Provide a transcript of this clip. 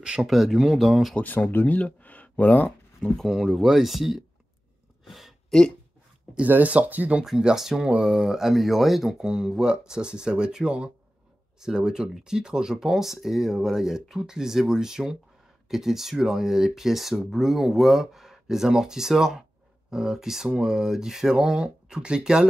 Championnat du monde, hein, je crois que c'est en 2000. Voilà, donc on le voit ici. Et ils avaient sorti donc une version améliorée. Donc on voit, ça c'est sa voiture, hein. C'est la voiture du titre, je pense. Et voilà, il y a toutes les évolutions qui étaient dessus. Alors il y a les pièces bleues, on voit les amortisseurs qui sont différents, toutes les cales.